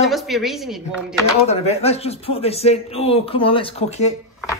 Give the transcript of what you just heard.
There must be a reason you'd warmed it up. Hold on a bit. Let's just put this in. Oh, come on, let's cook it.